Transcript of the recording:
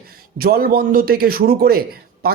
জলবন্ধ থেকে শুরু করে।